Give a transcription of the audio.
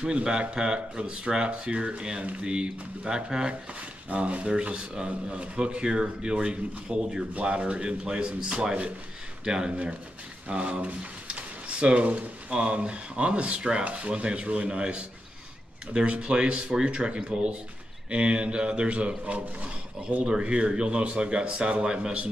Between the backpack or the straps here and the backpack, there's a hook here deal where you can hold your bladder in place and slide it down in there. So on the straps, one thing that's really nice, there's a place for your trekking poles, and there's a holder here. You'll notice I've got satellite